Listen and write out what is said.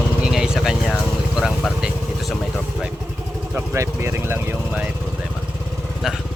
Ingay sa kanyang likurang parte dito sa may torque drive. Torque drive bearing lang yung may problema. Na.